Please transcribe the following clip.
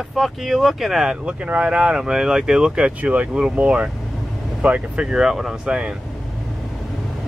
The fuck are you looking at? Looking right at them, and like they look at you like a little more. If I can figure out what I'm saying.